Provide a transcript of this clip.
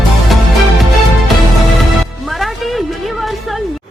Marathi universal.